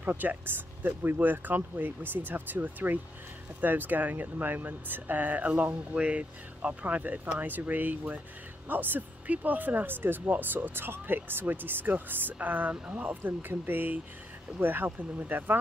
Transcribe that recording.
Projects that we work on. We seem to have two or three of those going at the moment, along with our private advisory, where lots of people often ask us what sort of topics we discuss. A lot of them can be we're helping them with their